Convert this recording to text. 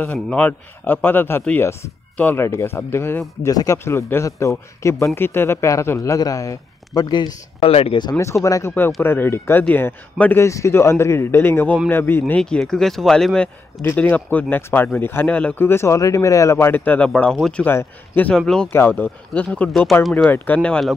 था नॉट, और पता था तो यस। तो ऑलराइट गाइस, आप देखो जैसा कि आप लोग देख सकते हो कि बन के इतना ज़्यादा प्यारा तो लग रहा है, but guys alright guys हमने इसको बना के पूरा पूरा रेडी कर दिए हैं। बट गाइस इसकी जो अंदर की डिटेलिंग है वो हमने अभी नहीं की है, क्योंकि इस वाले में डिटेलिंग आपको नेक्स्ट पार्ट में दिखाने वाला हूँ, क्योंकि ऑलरेडी मेरा वाला पार्ट इतना ज़्यादा बड़ा हो चुका है कि इसमें आप लोगों को क्या होता है। तो इसमें दो पार्ट में डिवाइड करने वाला हूँ।